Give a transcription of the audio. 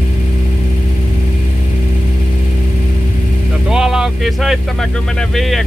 Ja tuolla onkin 75.